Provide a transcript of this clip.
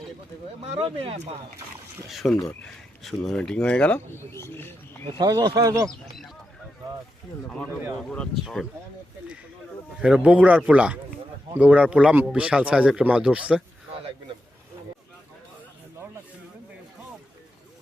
সুন্দর সুন্দর মিটিং হয়ে গেল। এটা বগুড়ার পোলা, বগুড়ার পোলা বিশাল সাইজের একটা মাছ ধরছে।